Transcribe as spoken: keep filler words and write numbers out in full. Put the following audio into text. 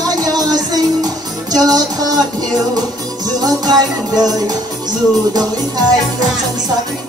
Nhỏ xinh cho con yêu giữa cánh đời, dù đổi thay luôn son sắc.